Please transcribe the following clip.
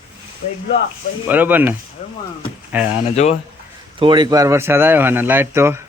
પછી બ્લોક પછી. બરોબર ને? હા, અને જો થોડીક વાર વરસાદ આવ્યો અને લાઇટ તો.